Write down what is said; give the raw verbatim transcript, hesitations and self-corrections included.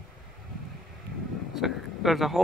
So there's a whole